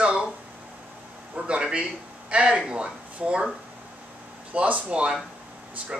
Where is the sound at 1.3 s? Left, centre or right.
Right.